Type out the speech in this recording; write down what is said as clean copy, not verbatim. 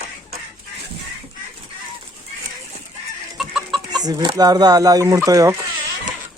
Zibritlerde hala yumurta yok.